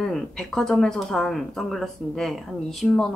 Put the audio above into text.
백화점에서 산 선글라스인데 한 20만